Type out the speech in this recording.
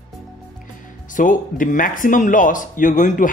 So the maximum loss you're going to